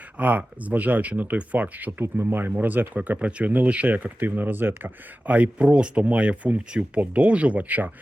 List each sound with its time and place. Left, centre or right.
0.2 s speech: right
2.1 s speech: right